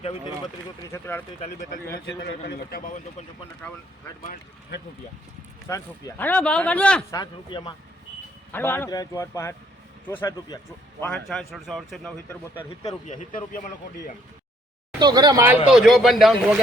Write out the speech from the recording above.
28, 30, 32, 34, 36, 38, 40, 42, 45, 46, 48, 50, 52, 54, 56, 58, 60, 62, 60 રૂપિયા, 60 રૂપિયા. હાલો, ભાવ કાઢો. 60 રૂપિયામાં. હાલો, હાલો. 5, 3, 4, 5, 64 રૂપિયા, 5, 6, 67, 68, 9, 70, 72, 70 રૂપિયા, 70 રૂપિયામાં લખો ડીએમ. તો ખરા માલ તો જો પણ ડાઉન.